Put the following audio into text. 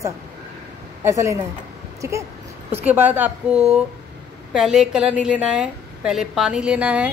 ऐसा लेना है, ठीक है। उसके बाद आपको पहले कलर नहीं लेना है, पहले पानी लेना है।